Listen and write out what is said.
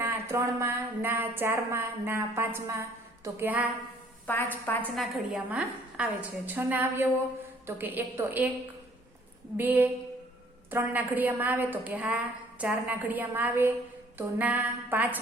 ના ત્રણમાં, ના ચારમાં, ના પાંચમાં. તો કે હા, 5 પાંચના ઘડિયામાં આવે છે. છના અવયવો તો કે એક તો એક, બે, ત્રણના ઘડિયામાં આવે? તો કે હા. ચારના ઘડિયામાં આવે? તો ના. પાંચ.